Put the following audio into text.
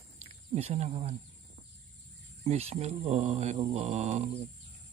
Di sana kawan. Bismillahirrahmanirrahim.